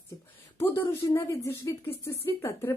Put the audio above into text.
Подорожі навіть зі швидкістю світла.